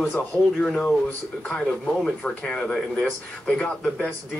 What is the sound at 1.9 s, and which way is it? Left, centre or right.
Speech, centre.